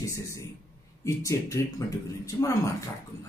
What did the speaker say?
చేసేసి ఇచ్చే ట్రీట్మెంట్ గురించి మనం మాట్లాడుకుందాం.